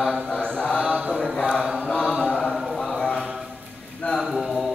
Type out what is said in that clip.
Tassa sādhukaṃ. Namo